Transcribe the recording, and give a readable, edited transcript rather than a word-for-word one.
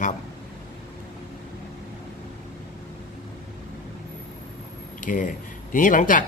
ครับ โอเคทีนี้หลังจาก